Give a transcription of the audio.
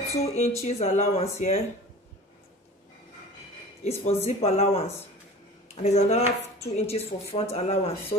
2 inches allowance here is for zip allowance, and there's another 2 inches for front allowance. So